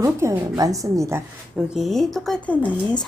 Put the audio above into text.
이렇게 많습니다. 여기 똑같은 아이.